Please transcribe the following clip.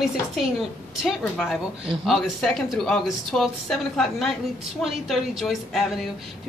2016 Tent Revival, August 2nd through August 12th, 7 o'clock nightly, 2030 Joyce Avenue. If you